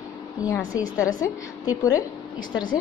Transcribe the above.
यहाँ से इस तरह से, तो ये पूरे इस तरह से।